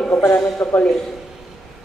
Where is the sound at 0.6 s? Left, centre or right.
Left.